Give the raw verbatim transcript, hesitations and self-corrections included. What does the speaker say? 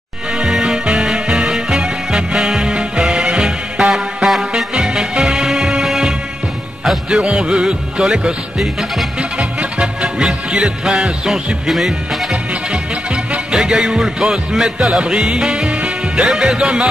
Asteur on veut tous les coster, puisque les trains sont supprimés. Des gailloux le poste met à l'abri, des baisers.